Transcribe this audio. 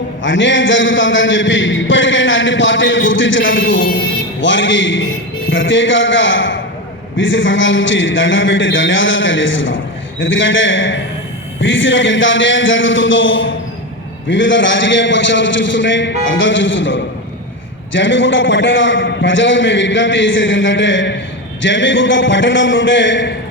అన్యాయం జరుగుతుందని చెప్పి ఇప్పటికైనా అన్ని పార్టీలు గుర్తించినందుకు వారికి ప్రత్యేకంగా బీసీ సంఘాల నుంచి దండం పెట్టి ధన్యవాదాలు తెలియజేస్తున్నాం. ఎందుకంటే బీసీలకు ఎంత అన్యాయం జరుగుతుందో వివిధ రాజకీయ పక్షాలు చూస్తున్నాయి, అందరూ చూస్తున్నారు. జమ్మికుంట పట్టణ ప్రజలకు మేము విజ్ఞప్తి చేసేది ఏంటంటే, జమ్మికుంట పట్టణం నుండే.